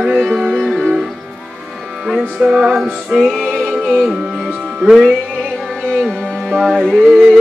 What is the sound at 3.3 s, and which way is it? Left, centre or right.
Music, centre.